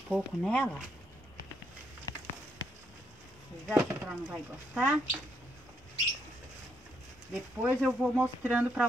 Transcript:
Pouco nela. Vocês acham que ela não vai gostar? Depois eu vou mostrando pra